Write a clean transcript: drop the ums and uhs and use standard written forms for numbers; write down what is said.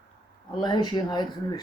Allah her şeyin hayırlısını versin.